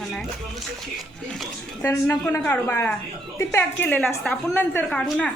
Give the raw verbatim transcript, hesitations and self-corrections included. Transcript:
नाही तर नको ना काढू बाळा, ते पॅक केलेलं असतं, आपण नंतर काढू ना.